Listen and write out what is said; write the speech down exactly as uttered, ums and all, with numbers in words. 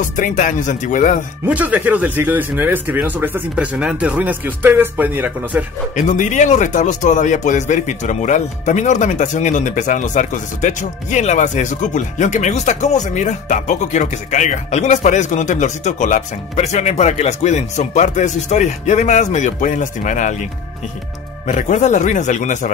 treinta años de antigüedad. Muchos viajeros del siglo diecinueve escribieron sobre estas impresionantes ruinas que ustedes pueden ir a conocer. En donde irían los retablos todavía puedes ver pintura mural, también ornamentación en donde empezaron los arcos de su techo y en la base de su cúpula. Y aunque me gusta cómo se mira, tampoco quiero que se caiga. Algunas paredes con un temblorcito colapsan. Presionen para que las cuiden, son parte de su historia y además medio pueden lastimar a alguien. Me recuerda a las ruinas de algunas